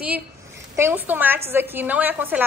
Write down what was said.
Tem uns tomates aqui, não é aconselhável.